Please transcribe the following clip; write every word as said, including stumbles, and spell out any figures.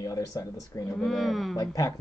The other side of the screen over there, like Pac.